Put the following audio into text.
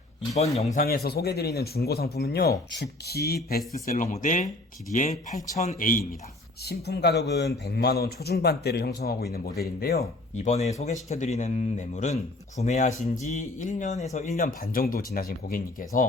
이번 영상에서 소개드리는 중고 상품은요, 주키 베스트셀러 모델 DDL 8000A입니다. 신품 가격은 100만원 초중반대를 형성하고 있는 모델인데요. 이번에 소개시켜드리는 매물은 구매하신 지 1년에서 1년 반 정도 지나신 고객님께서